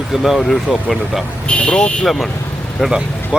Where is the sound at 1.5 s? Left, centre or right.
Centre.